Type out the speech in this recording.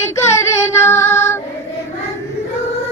करना।